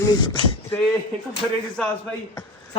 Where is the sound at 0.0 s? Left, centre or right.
Centre.